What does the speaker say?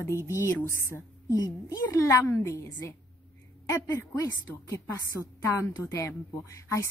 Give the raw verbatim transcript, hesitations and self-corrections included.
Dei virus, il virlandese. È per questo che passo tanto tempo a